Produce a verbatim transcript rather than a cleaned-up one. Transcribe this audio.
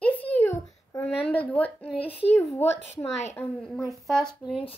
If you remembered what, if you've watched my um my first balloon.